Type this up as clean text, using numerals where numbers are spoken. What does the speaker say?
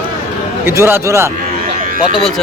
কি জোড়া? জোড়া কত বলছে?